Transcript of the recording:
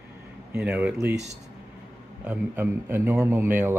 You know, at least a normal male